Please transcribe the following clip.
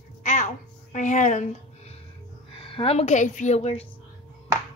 Ow, my hand. I'm okay, viewers.